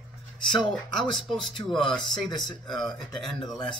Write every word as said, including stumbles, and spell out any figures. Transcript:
So I was supposed to uh, say this uh, at the end of the last